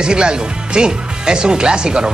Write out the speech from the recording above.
Decirle algo. Sí, es un clásico.